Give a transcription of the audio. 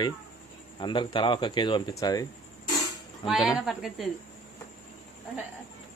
అందరికి తలా ఒక కేజీ పంపించాలి. మా ఆయన పట్టుకొచ్చేది.